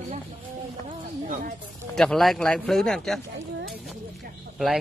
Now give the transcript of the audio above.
ចាស់ប្លែកប្លែកភ្លឺណាស់ចាស់។